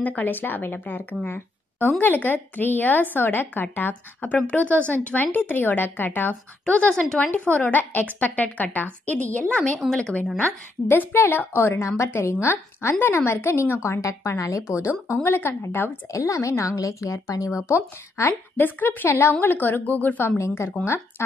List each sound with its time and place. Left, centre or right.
0.0 s a woman's voice: left
6.6 s a woman's voice: centre
10.9 s a woman's voice: left
15.2 s a woman's voice: left
16.1 s a woman's voice: left
20.3 s a woman's voice: left